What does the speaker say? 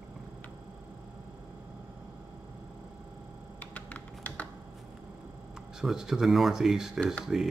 So it's to the northeast is the